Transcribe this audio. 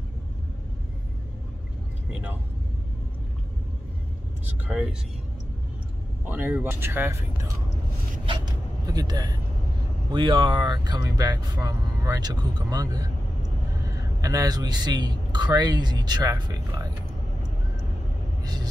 You know, it's crazy. On everybody's traffic though. Look at that. We are coming back from Rancho Cucamonga, and as we see, crazy traffic. Like, this is